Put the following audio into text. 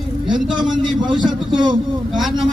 ఎంతో మంది భవిష్యత్తుకు కారణం.